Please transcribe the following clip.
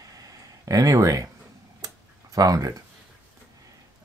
Anyway, found it.